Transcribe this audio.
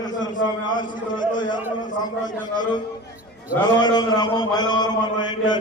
స్వామి ఆశీస్సులతో ఎర్రమల సామ్రాజ్యం గారు, వెలవాడ గ్రామం, మైలవరం మండలం, ఎన్టీఆర్.